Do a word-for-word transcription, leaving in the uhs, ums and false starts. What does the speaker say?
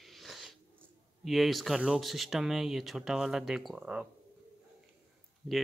ये इसका lock system है, ये छोटा वाला देखो आप, ये।